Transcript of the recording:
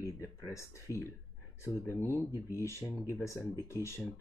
Depressed feel. So the mean deviation gives us indication.